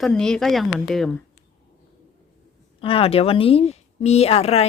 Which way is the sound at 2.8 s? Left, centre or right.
Left.